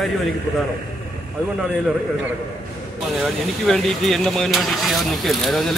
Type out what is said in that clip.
കാര്യം എനിക്ക് പ്രധാനം. അതുകൊണ്ടാണ് ഞാൻ ഇറങ്ങി നടക്കുന്നത്. എനിക്ക് വേണ്ടിയിട്ട്, എന്റെ മകന് വേണ്ടിയിട്ട് ഞാൻ നിൽക്കില്ല.